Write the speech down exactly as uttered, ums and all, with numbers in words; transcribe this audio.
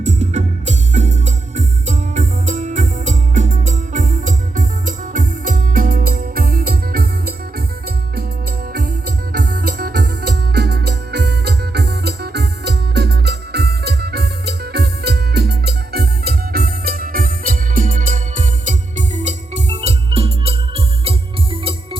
(no speech)